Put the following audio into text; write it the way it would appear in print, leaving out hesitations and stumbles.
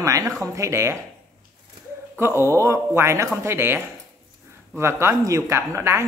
Mãi nó không thấy đẻ, có ổ hoài nó không thấy đẻ, và có nhiều cặp nó đá.